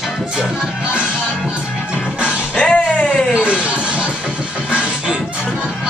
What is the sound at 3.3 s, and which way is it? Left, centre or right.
Music, right.